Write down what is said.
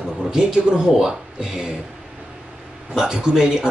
のこの原曲の方は、まあ、曲名にあ